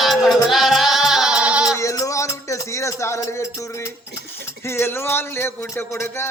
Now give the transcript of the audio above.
ఎల్లువాను ఉంటే సీర సారలు పెట్టుర్రి, ఎల్లువాను లేకుంటే కొడుక.